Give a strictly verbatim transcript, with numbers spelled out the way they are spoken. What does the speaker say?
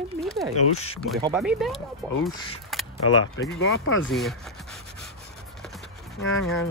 Minha ideia. Oxi, não vem roubar minha ideia, não, pô. Oxi. Olha lá, pega igual uma pazinha.